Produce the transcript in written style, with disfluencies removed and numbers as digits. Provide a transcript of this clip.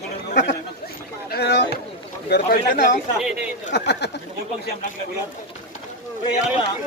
Ano? Number 5 ka na, oh. Yung pang siyam naglag. Pre, ano na?